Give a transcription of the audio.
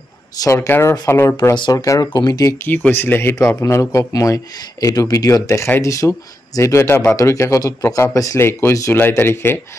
চৰকাৰৰ ফালৰ পৰা চৰকাৰৰ কমিটিয়ে কি কৈছিলে, সেইটো আপোনালোকক মই এইটো ভিডিঅ'ত দেখাই দিছোঁ, যিহেতু এটা বাতৰি কাকতত প্ৰকাশ পাইছিলে 21 জুলাই তাৰিখে।